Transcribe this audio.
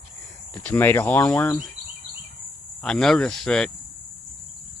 The tomato hornworm. I noticed that